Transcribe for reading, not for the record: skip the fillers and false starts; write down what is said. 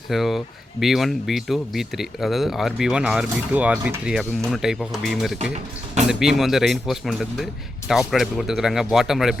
So B1, B2, B3, அதாவது RB1, RB2, RB3 அப்படின்னு மூணு type of beam இருக்குது. அந்த பீம் வந்து ரெயின்ஃபோர்ஸ்மெண்ட் வந்து டாப் ராட் எப்படி கொடுத்துருக்காங்க, பாட்டம் ராட் எப்படி.